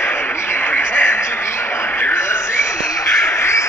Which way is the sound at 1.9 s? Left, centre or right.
Left.